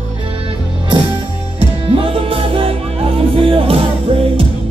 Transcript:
Mother, mother, I can feel your heartbreak.